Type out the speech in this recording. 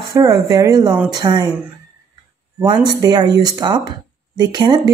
After a very long time. Once they are used up, they cannot be